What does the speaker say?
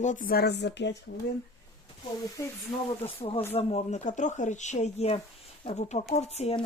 Лот зараз за 5 хвилин полетить знову до свого замовника. Трохи речей є в упаковці. Я